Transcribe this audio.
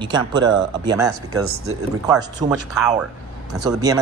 You can't put a BMS because it requires too much power. And so the BMS